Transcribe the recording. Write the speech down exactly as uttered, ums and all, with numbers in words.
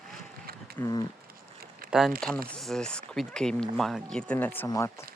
Mm. Ten Chan z Squid Game ma jedyne, co ma, to.